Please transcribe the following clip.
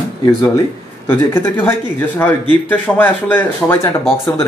Usually. তো যে ক্ষেত্রে কি হয় কি, যে স্বাভাবিক গিফটের সময় আসলে সবাই চায় একটা বক্সের মধ্যে।